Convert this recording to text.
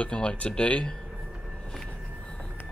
Looking like today.